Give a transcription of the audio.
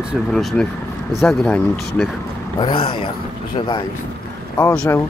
W różnych zagranicznych rajach, proszę Państwa. Orzeł.